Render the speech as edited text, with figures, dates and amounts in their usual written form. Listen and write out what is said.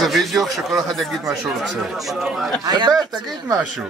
זה וידאו שכל אחד יגיד מה שהוא רוצה. דבר, תגיד משהו.